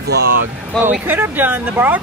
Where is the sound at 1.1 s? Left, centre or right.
Right.